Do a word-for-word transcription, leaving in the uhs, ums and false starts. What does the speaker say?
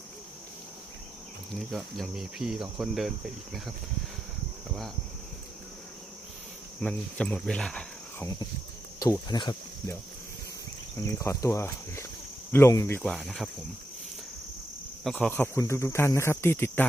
นี่ก็ยังมีพี่สองคนเดินไปอีกนะครับ แต่ว่า มันจะหมดเวลาของ ทัวร์นะครับ เดี๋ยว วันนี้ขอตัว ลงดีกว่านะครับผม ต้องขอขอบคุณทุกๆท่านนะครับ ที่ติดตาม